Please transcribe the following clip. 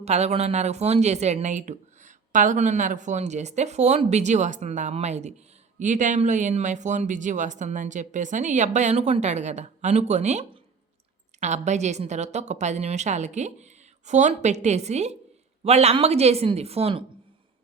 11:30కు phone చేసాడు night. 11:30కు phone చేస్తే phone busy వస్తుంది ఆ అమ్మాయిది. ఈ టైంలో ఏంది my phone busy వస్తుందని చెప్పేసి అని ఈ అబ్బాయి అనుకుంటాడు కదా. అనుకొని ఆ అబ్బాయి చేసిన తర్వాత ఒక 10 నిమిషాలకి ఫోన్ పెట్టేసి వాళ్ళ అమ్మకి చేసింది ఫోను.